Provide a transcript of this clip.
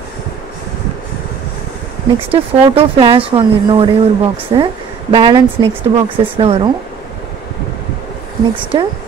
Next photo flash வாங்கியிருந்தோம், ஒரே ஒரு box. Balance next பாக்ஸஸில் வரும். நெக்ஸ்ட்டு.